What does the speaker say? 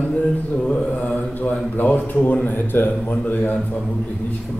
Handelt. So einen Blauton hätte Mondrian vermutlich nicht gemacht.